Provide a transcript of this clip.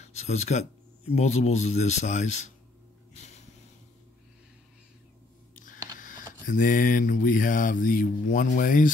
So it's got multiples of this size. And then we have the one-ways.